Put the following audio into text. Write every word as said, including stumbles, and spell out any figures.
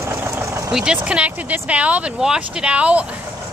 We disconnected this valve and washed it out.